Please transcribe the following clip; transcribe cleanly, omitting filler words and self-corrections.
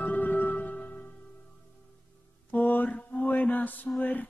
Por buena suerte.